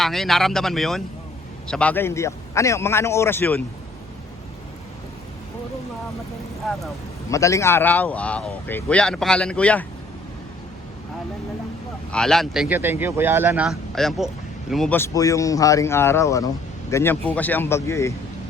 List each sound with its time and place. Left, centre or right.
0.0 s a man's voice: centre
7.3 s speech: centre
12.1 s a man's voice: centre